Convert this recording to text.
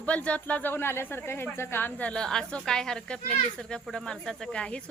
Double जतला जाऊन आल्यासारखं ह्यांचं काम झालं. असं काय हरकत नाही, निसर्गापुढं माणसाचं काहीच.